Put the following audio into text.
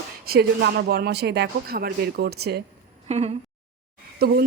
সেজন্য আমার বরমশাই দেখো খাবার বের করছে। তো।